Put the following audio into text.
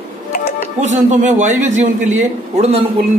कुछ जंतुओं में वायवीय जीवन के लिए उड़न अनुकूलन।